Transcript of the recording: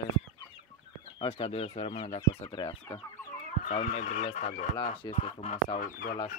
Ăștia doi o să rămână dacă o să trăiască. Sau negrul ăsta golaș este frumos, sau golașul.